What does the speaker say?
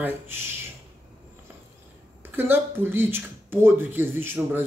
Porque na política podre que existe no Brasil,